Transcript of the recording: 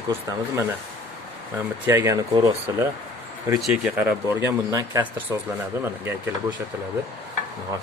Ko'rsatamiz mana. Mana bu тяга ni ko'ryapsizlar. Рычаг ga qarab borgan, bundan кастер sozlanadi, mana gaykalar bo'shatiladi.